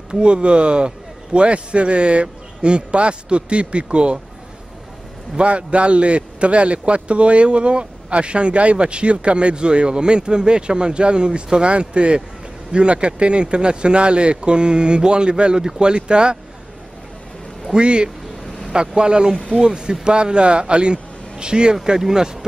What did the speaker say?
Lumpur può essere un pasto tipico, va dalle 3 alle 4 euro, a Shanghai va circa mezzo euro, mentre invece a mangiare in un ristorante di una catena internazionale con un buon livello di qualità, qui a Kuala Lumpur si parla all'incirca di una spesa.